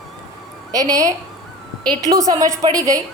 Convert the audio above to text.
એને એટલું સમજ પડી ગઈ.